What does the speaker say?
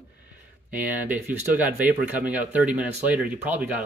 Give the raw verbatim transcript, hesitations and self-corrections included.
And if you've still got vapor coming out thirty minutes later, you probably got